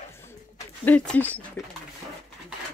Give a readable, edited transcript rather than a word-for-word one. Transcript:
Да тише ты.